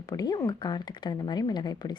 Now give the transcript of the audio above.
பொடி, உங்கள் காரத்துக்கு தகுந்த மாதிரி மிளகாய் பொடி.